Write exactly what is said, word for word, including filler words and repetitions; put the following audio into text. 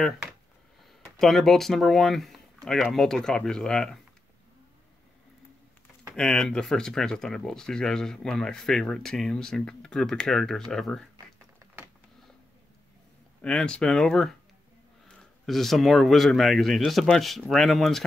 Thunderbolts number one. I got multiple copies of that. And the first appearance of Thunderbolts. These guys are one of my favorite teams and group of characters ever. And spin it over. This is some more Wizard magazine. Just a bunch of random ones.